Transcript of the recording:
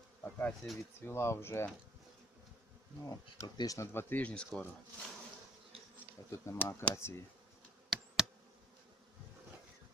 Акація відцвіла вже, ну, практично 2 тижні скоро. А тут нема акації.